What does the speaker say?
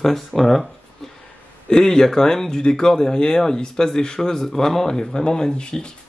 Face, voilà. Et il y a quand même du décor derrière, il se passe des choses, vraiment, elle est vraiment magnifique.